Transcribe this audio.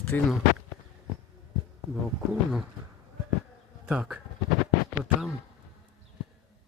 Частину балкону. Так, отам.